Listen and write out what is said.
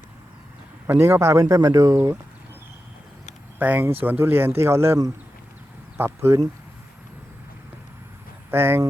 วันนี้ก็พาเพื่อนๆมาดู แปลงสวนทุเรียนที่เขาเริ่ม ปรับพื้น แปลง